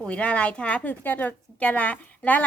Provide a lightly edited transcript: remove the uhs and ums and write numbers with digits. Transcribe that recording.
ปุ๋ยละลายช้าคือจะละลา